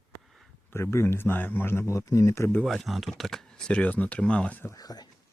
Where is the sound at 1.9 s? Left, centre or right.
Left.